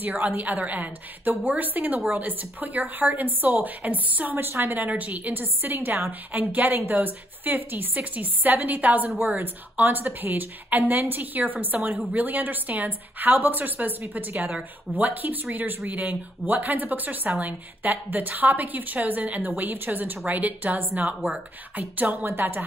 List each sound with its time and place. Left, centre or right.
0.0 s speech: right
4.5 s a woman's voice: right
4.7 s a woman's voice: right